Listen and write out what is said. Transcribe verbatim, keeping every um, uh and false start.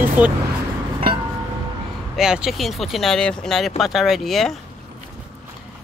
Foot. We have chicken foot in the in the pot already, yeah.